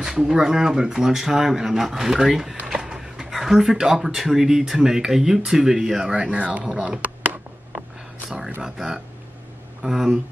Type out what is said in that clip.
School right now, but it's lunchtime and I'm not hungry. Perfect opportunity to make a YouTube video right now. Hold on. Sorry about that.